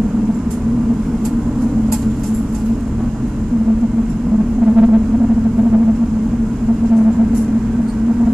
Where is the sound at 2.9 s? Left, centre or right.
Centre.